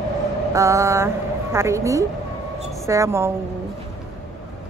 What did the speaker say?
Hari ini saya mau.